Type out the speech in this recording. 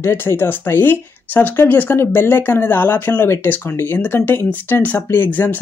Updates అయితే వస్తాయి. Subscribe చేసుకొని బెల్ ఐకాన్ అనేది ఆల్ ఆప్షన్లో పెట్టేసుకోండి, ఎందుకంటే instant supply exams.